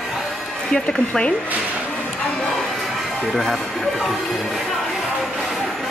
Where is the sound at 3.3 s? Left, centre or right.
Centre.